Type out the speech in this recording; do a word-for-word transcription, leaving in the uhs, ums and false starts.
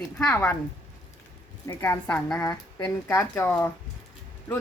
สิบห้า วัน ในการสั่งนะคะ เป็นการ์ดจอ